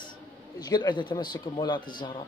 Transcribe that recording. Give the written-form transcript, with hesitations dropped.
ايش قد عندها تمسك بمولاة الزهراء.